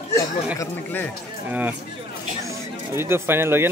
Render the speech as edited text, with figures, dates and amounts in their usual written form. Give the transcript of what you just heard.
Upload करने के लिए। हाँ। अभी तो फाइनल हो गया।